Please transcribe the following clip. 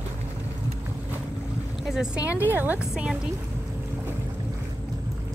Is it sandy? It looks sandy.